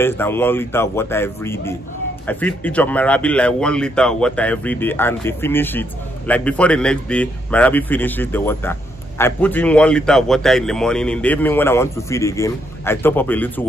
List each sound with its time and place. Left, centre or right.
0.0 s a man's voice: centre